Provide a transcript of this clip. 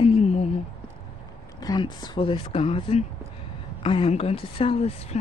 Any more plants for this garden. I am going to sell this.